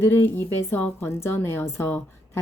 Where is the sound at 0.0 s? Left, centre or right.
Left.